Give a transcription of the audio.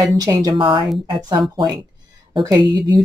change of mind at some point. Okay, you